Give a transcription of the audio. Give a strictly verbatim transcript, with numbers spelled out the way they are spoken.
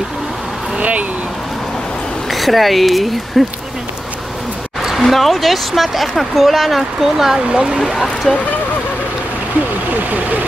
Grij. Grij. Nou, dit smaakt echt naar cola, naar cola lolly achter.